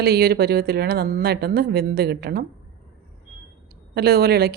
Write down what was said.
ഈ ഒരു പരുവത്തിൽ വേണം നന്നായിട്ടൊന്ന് വെന്ത് കിട്ടണം. നല്ലതുപോലെ ഇളക്കി.